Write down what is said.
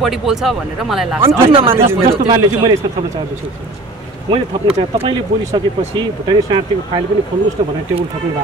बढी बोल्छ भनेर मलाई लाग्छ। अन्तिममा मान्यज्यू, जस्तो मान्यज्यू, मैले यसमा थप्न चाहन्छु, तपाईँले बोलिसकेपछि भुटानी शरणार्थीको फाइल पनि खोल्नुहोस् न भनेर टेबल ठोक्नु।